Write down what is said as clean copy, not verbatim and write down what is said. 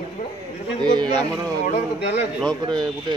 ଆମର ବ୍ଲକରେ ଗୋଟେ।